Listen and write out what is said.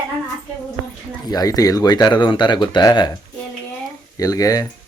ಆಯ್ತು, ಎಲ್ಲಿಗೆ ಹೋಯ್ತಾ ಇರೋದು ಅಂತಾರ ಗೊತ್ತಾ? ಎಲ್ಲಿಗೆ? ಎಲ್ಲಿಗೆ?